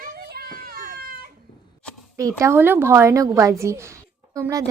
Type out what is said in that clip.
এটা হলো ভয়ানক বাজি। তোমরা।